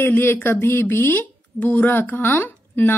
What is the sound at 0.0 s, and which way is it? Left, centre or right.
A woman's voice, left.